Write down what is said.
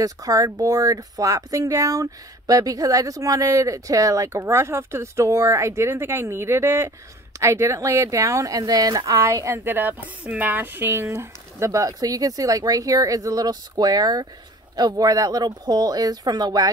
This cardboard flap thing down, but because I just wanted to like rush off to the store, I didn't think I needed it. I didn't lay it down, and then I ended up smashing the book. So you can see like right here is a little square of where that little pole is from the wagon.